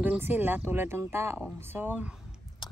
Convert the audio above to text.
Dun sila tulad ng tao. So,